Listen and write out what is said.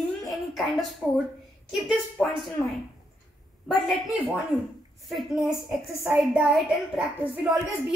Any kind of sport, keep these points in mind. But let me warn you, fitness, exercise, diet and practice will always be